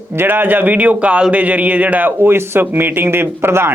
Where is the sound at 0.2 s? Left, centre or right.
Right.